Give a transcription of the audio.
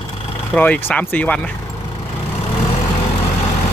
รออีก 3-4 วันนะ